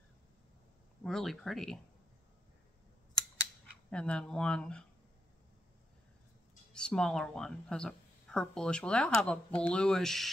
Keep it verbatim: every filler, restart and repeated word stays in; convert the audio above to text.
Really pretty. And then one smaller one has a purplish, well, they all have a bluish.